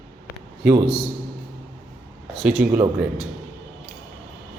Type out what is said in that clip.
Huge, সুইচিংগুলো great.